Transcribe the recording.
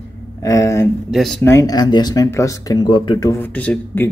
And the S9 and the S9 Plus can go up to 256 GB.